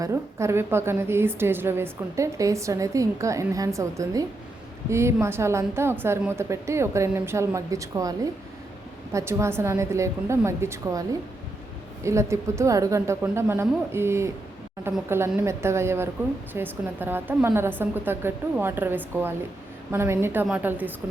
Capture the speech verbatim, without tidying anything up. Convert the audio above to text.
కరివేపాకు అనేది ఈ స్టేజ్లో వేసుకుంటే టేస్ట్ అనేది ఇంకా ఎన్హాన్స్ అవుతుంది. ఈ మసాలా అంతా ఒకసారి మూత పెట్టి ఒక రెండు నిమిషాలు మగ్గించుకోవాలి. పచ్చివాసన అనేది లేకుండా మగ్గించుకోవాలి. ఇలా తిప్పుతూ అడుగంటకుండా మనము ఈ టమాటా ముక్కలన్నీ మెత్తగా అయ్యే వరకు చేసుకున్న తర్వాత మన రసంకు తగ్గట్టు వాటర్ వేసుకోవాలి. మనం ఎన్ని టమాటాలు తీసుకున్నామో.